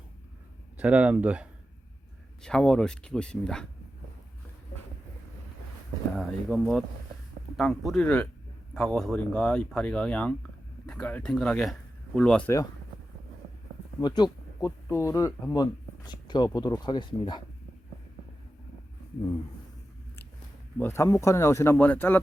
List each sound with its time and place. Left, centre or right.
0.8 s speech: centre
6.1 s speech: centre
14.0 s speech: centre
20.7 s speech: centre